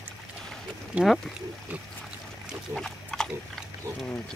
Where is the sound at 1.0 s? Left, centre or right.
Centre.